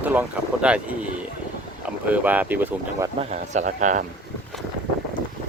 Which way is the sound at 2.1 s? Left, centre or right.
Centre.